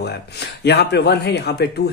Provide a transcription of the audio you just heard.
हुआ है। यहाँ पे 1 है, यहाँ पे 2।